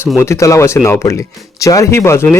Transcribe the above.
मोती तलाव असे नाव पडले. चारही बाजूने.